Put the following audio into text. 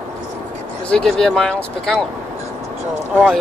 Does it give you miles per gallon? Oh,